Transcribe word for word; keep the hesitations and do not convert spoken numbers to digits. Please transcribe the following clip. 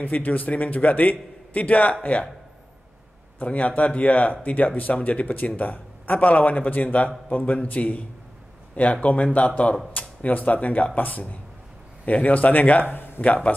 Video streaming juga ti, tidak ya. Ternyata dia tidak bisa menjadi pecinta. Apa lawannya pecinta? Pembenci. Ya, komentator. Ini ustadznya nggak pas ini. Ya, ini ustadznya nggak nggak pas.